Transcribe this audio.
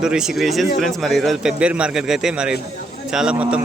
Rishi creations. Friends, మరి ఈరోజు పెబ్బేరు మార్కెట్కి అయితే మరి చాలా మొత్తం.